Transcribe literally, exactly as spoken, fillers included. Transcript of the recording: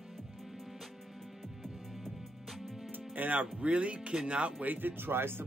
And I really cannot wait to try some.